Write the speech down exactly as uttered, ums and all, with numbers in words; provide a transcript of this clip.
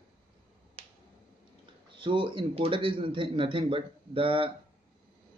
So encoder is nothing, nothing but the